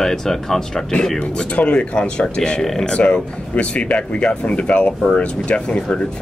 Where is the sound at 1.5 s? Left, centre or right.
Left.